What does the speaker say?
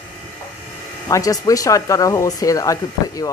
I just wish I'd got a horse here that I could put you